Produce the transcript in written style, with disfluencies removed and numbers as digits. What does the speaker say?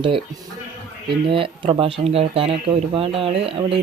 പിന്നെ പ്രഭാഷണം കേൾക്കാനൊക്കെ ഒരുപാട് ആൾ അവിടെ.